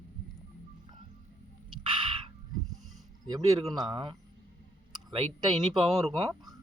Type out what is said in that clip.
எப்படி இருக்குன்னா லைட்டாக இனிப்பாகவும் இருக்கும்.